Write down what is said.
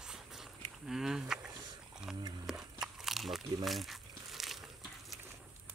Bagi main.